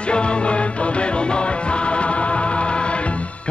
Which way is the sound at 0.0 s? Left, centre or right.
Left.